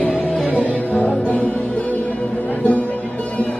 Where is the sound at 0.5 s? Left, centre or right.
Left.